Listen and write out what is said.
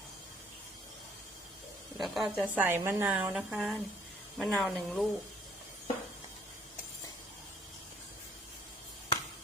แล้วก็จะใส่มะนาวนะคะ มะนาวหนึ่งลูก